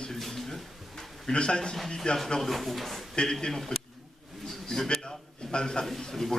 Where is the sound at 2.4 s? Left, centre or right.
Centre.